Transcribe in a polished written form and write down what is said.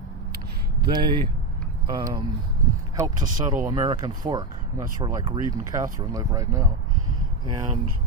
They helped to settle American Fork, and that's where like Reed and Catherine live right now. And